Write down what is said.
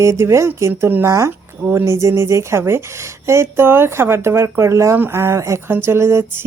দিবে, কিন্তু না, ও নিজে নিজেই খাবে। এই তো খাবার দাবার করলাম আর এখন চলে যাচ্ছি।